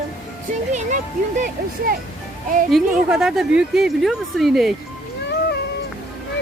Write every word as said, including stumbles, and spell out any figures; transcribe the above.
Çünkü inek günde şey... E, İlknur o kadar da büyük değil, biliyor musun inek?